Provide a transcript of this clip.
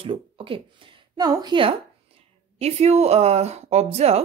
Loop. Okay. Now here, if you observe,